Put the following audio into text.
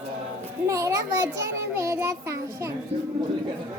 मेरा वचन है मेरा शासन।